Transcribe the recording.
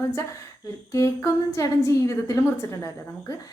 വെച്ചാൽ കേക്കൊന്നും ചേട്ടൻ ജീവിതത്തിൽ മുറിച്ചിട്ടുണ്ടാവില്ല. നമുക്ക്.